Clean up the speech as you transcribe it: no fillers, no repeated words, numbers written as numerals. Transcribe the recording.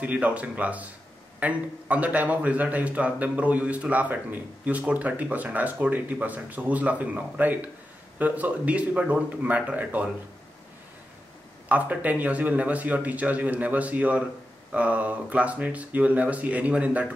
Silly doubts in class. And on the time of result, I used to ask them, bro, you used to laugh at me. You scored 30%, I scored 80%. So who's laughing now, right? So these people don't matter at all. After 10 years, you will never see your teachers, you will never see your classmates, you will never see anyone in that